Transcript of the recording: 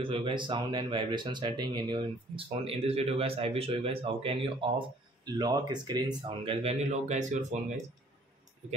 Show you guys sound and vibration setting in your Infinix phone. In this video guys, I will show you guys how can you off lock screen sound guys. When you lock guys your phone guys, you can